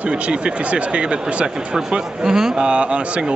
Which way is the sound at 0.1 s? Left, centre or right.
Right.